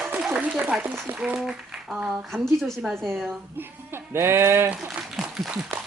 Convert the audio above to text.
재밌게 봐주시고 감기 조심하세요. 네.